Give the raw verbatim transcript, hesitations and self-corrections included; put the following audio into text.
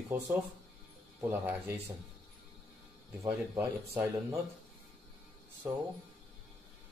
Because of polarization, divided by epsilon naught. So.